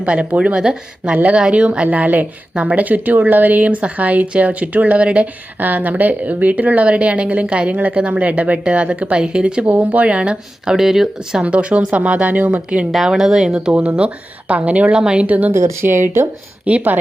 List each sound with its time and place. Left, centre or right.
0.0 s speech: right
1.1 s a woman's voice: right
1.4 s speech: centre
5.5 s a woman's voice: right; by 9.6 s centre
9.6 s speech: right
10.7 s speech: centre
11.4 s speech: right
13.1 s speech: centre
13.7 s speech: right
15.3 s a woman's voice: right
15.8 s speech: right
16.6 s a woman's voice: right